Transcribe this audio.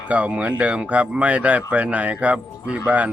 เก่าเหมือนเดิมครับ ไม่ได้ไปไหนครับที่บ้าน